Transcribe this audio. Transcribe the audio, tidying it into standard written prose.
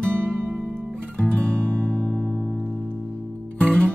(no speech)